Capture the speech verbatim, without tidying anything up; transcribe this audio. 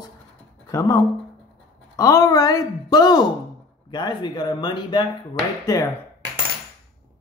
Come on. All right, boom. Guys, we got our money back right there.